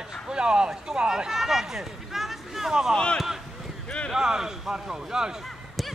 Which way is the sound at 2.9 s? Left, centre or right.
Centre.